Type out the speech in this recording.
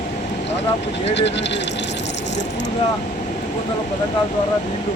దాదాపు 7-8 స్టెప్పులుగా ఎత్తిపోతల పథకాల ద్వారా నీళ్లు.